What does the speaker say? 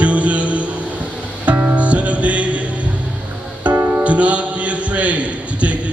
Joseph, son of David, do not be afraid to take